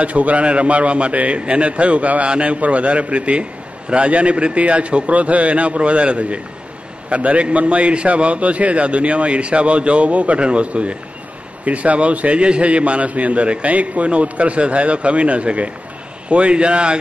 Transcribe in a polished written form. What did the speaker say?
છોકરાને રમાડવા માટે એને થયું કે હવે આના ઉપર વધારે પ્રીતિ, રાજાની પ્રીતિ આ છોકરો થયો એના ઉપર વધારે થશે. આ દરેક મનમાં ઈર્ષાભાવ તો છે જ. આ દુનિયામાં ઈર્ષાભાવ જવો બહુ કઠિન વસ્તુ છે. ઈર્ષાભાવ સહેજે સહેજે માણસની અંદર કંઈક કોઈનો ઉત્કર્ષ થાય તો ખમી ન શકે. કોઈ જણા.